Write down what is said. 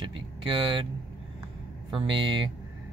Should be good for me.